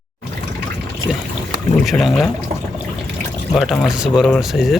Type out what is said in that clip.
গুলশা ট্যাংরা, বাটা মাছ আছে বড় বড় সাইজের।